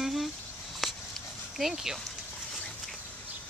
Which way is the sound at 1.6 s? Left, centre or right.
Centre.